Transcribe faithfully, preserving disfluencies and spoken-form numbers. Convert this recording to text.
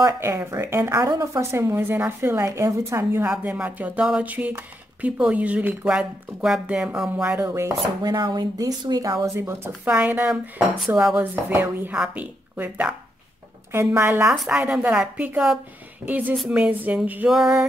Forever. And I don't know, for some reason, I feel like every time you have them at your Dollar Tree, people usually grab grab them um right away. So when I went this week, I was able to find them, so I was very happy with that. And my last item that I pick up is this mason jar.